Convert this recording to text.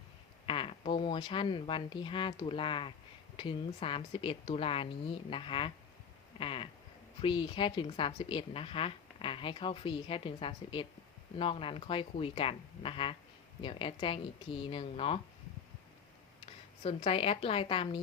โปรโมชั่นวันที่ 5 ตุลาถึง 31 ตุลานี้นะคะ ฟรีแค่ถึง 31 นะคะให้เข้าฟรีแค่ถึง 31 นอกนั้นค่อยคุยกันนะคะ เดี๋ยวแอดแจ้งอีกทีหนึ่งเนาะ สนใจแอดไลน์ตามนี้